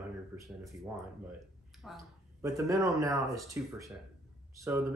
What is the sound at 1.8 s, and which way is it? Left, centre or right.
Speech, centre.